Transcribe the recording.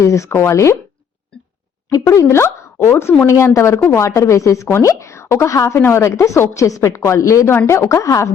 చేసేసుకోవాలి. ఇప్పుడు ఇందులో ఓట్స్ మునిగేంత వరకు వాటర్ వేసేసుకొని ఒక half an hour అయితే సోక్ చేసి పెట్టుకోవాలి. లేదు అంటే ఒక హాఫ్